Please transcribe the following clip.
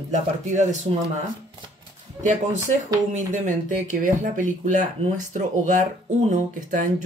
La partida de su mamá, te aconsejo humildemente que veas la película Nuestro Hogar 1, que está en